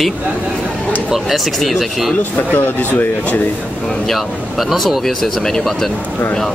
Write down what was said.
For S60 is actually... It looks better this way actually. Yeah, but not so obvious there's a menu button. Right. Yeah.